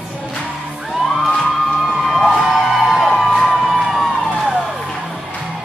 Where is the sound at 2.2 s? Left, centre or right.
Centre.